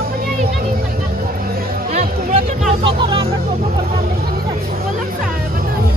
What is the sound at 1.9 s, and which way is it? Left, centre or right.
Music, right.